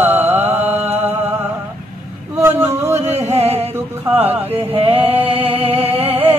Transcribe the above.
वो नूर है तू खाक है।